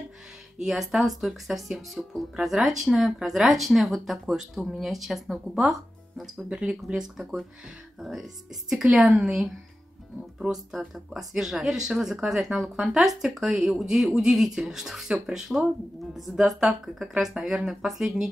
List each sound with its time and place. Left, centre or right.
0.6 s speech: centre
6.3 s speech: centre
11.1 s speech: centre